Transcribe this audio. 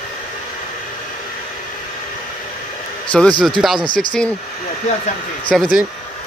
So this is a 2016? Yeah, 2017. 17?